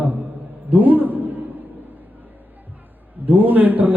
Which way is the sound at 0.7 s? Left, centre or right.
Right.